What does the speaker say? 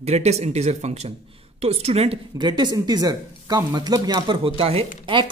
Greatest integer function. तो student greatest integer का मतलब यहां पर होता है।